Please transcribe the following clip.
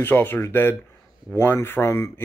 Officers dead, one from